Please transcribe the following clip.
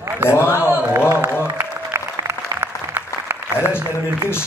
واو واو واو. علاش؟ لأن ما يمكنش.